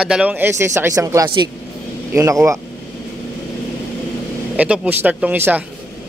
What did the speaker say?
Dalawang SS sa isang classic yung nakuha. Ito push start tong isa.